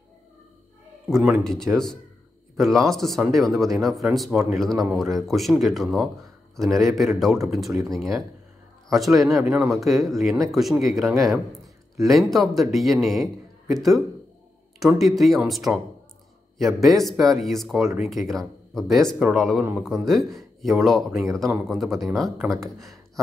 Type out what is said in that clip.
Good morning teachers. இப்போ last Sunday வந்து பார்த்திங்கன்னா ஃப்ரெண்ட்ஸ் பாட்னிலேருந்து நம்ம ஒரு கொஷின் கேட்டிருந்தோம். அது நிறைய பேர் டவுட் அப்படின்னு சொல்லியிருந்தீங்க. ஆக்சுவலாக என்ன அப்படின்னா, நமக்கு என்ன கொஷின் கேட்குறாங்க, length of the DNA with 23 angstrom a base pair is called அப்படின்னு கேட்குறாங்க. இப்போ பேஸ் பேரோட அளவு நமக்கு வந்து எவ்வளோ அப்படிங்கிறத நமக்கு வந்து பார்த்திங்கன்னா கணக்கு.